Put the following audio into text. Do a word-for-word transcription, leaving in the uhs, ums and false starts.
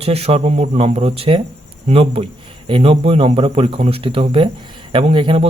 সর্বমোট নম্বর হচ্ছে নব্বই। এই নব্বই নম্বরে পরীক্ষা অনুষ্ঠিত হবে এবং এখানে।